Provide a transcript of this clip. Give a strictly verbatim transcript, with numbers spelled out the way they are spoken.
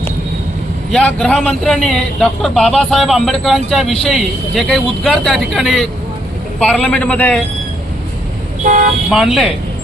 या गृहमंत्र्यांनी डॉक्टर बाबासाहेब आंबेडकरांच्या विषयी जे काही उद्गार त्या ठिकाणी पार्लमेंटमध्ये मांडले.